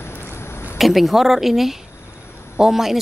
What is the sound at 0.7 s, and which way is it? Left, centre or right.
Speech, centre.